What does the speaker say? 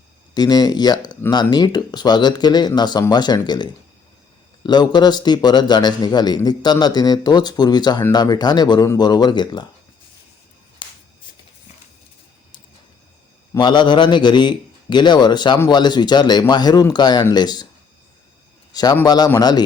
तिने ना नीट स्वागत केले ना संभाषण केले. लवकरच ती परत जाण्यास निघाली. निघताना तिने तोच पूर्वीचा हंडा मिठाने भरून बरोबर घेतला. मालाधराने घरी गेल्यावर श्यामबालेस विचारले, माहेरून काय आणलेस? श्यामबाला म्हणाली.